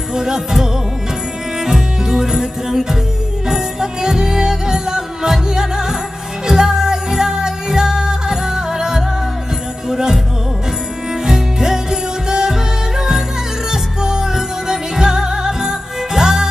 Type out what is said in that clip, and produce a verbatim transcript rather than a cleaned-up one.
Corazón, duerme tranquila hasta que llegue la mañana. La ira, ira, ra, ra, ra, ira, corazón, que yo te velo en el rescoldo de mi cama. La